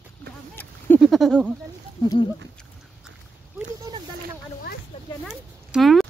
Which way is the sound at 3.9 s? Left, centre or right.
Right.